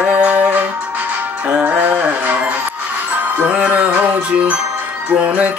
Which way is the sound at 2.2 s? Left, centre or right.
Right.